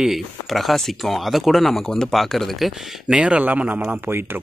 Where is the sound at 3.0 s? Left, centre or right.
Right.